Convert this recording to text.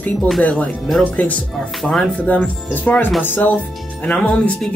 People that like metal picks are fine for them. As far as myself, and I'm only speaking